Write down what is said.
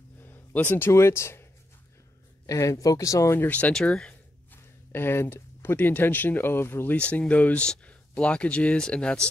Listen to it and focus on your center and put the intention of releasing those blockages, and that's